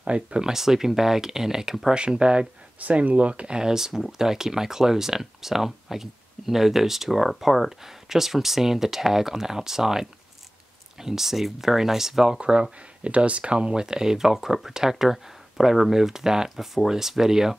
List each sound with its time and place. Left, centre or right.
0.0 s speech: right
0.5 s speech: centre
2.0 s speech: right
2.8 s speech: right
3.5 s speech: centre
12.4 s speech: right